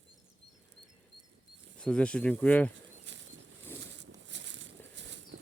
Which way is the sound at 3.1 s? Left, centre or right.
Right.